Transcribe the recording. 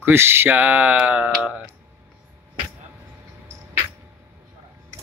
Good shot.